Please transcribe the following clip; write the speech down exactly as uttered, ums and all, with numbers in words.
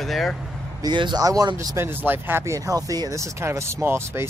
There, because I want him to spend his life happy and healthy, and this is kind of a small space.